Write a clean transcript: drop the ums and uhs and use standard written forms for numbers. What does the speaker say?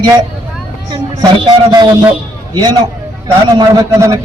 ಸರ್ಕಾರದ ಒಂದು ಏನು ಕಾನೂನು ಮಾಡಬೇಕಾದ.